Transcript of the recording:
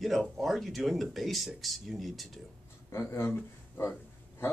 Are you doing the basics you need to do? And